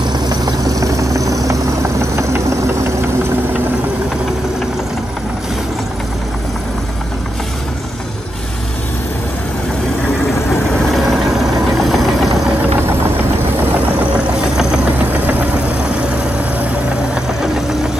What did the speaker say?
(no speech)